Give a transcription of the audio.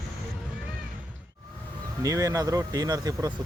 ನೀವೇನಾದರೂ ಟಿ ನರಸೀಪುರ.